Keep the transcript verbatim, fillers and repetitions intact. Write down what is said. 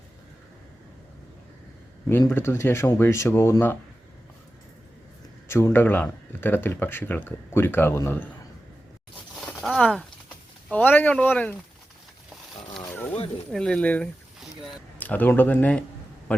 മീൻപിടുത്തത്തിന് ശേഷം ഉപേക്ഷിച്ചു പോകുന്ന ചൂണ്ടകളാണ് ഇത്തരത്തിൽ പക്ഷികൾക്ക് കുരുക്കാകുന്നത്. ആ, ഓറഞ്ച് ഉണ്ട്, ഓറഞ്ച്. ഇല്ല ഇല്ല ഇല്ല. അതുകൊണ്ട് തന്നെ.